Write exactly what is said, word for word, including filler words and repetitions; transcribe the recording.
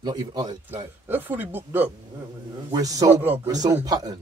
Not even artists, like They're fully booked up. we're so Backlog. we're so patterned.